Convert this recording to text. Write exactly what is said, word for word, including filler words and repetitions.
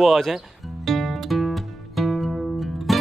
वो आ जाएँ।